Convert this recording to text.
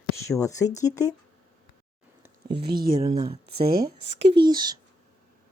Що це, діти? Вірно, це сквіш.